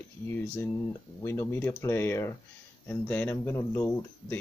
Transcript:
Using Window Media Player, and then I'm going to load the